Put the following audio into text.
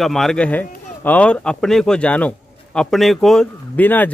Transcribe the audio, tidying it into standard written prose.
का मार्ग है और अपने को जानो, अपने को बिना।